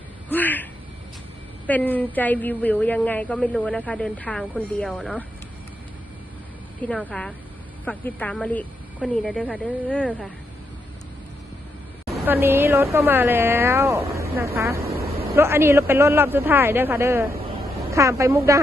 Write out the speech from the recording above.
เป็นใจวิววิวยังไงก็ไม่รู้นะคะ เดินทางคนเดียวเนาะ พี่น้องคะ ฝากติดตามมะลิคนนี้นะเด้อค่ะ เด้อค่ะ ตอนนี้รถก็มาแล้วนะคะ รถอันนี้เป็นรถรอบสุดท้ายเด้อค่ะ เด้อ ข้ามไปมุกดา